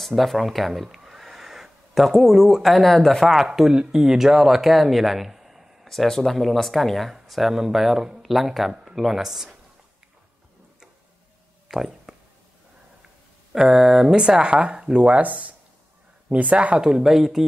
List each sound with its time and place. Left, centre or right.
0.0 s speech: centre
0.9 s a sound: centre
3.3 s speech: centre
5.9 s speech: centre
11.7 s a sound: centre
13.5 s speech: centre
16.8 s speech: centre